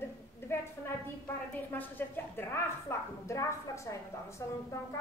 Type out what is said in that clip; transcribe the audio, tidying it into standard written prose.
Er werd vanuit die paradigma's gezegd, ja, draagvlak, moet draagvlak zijn, want anders dan kan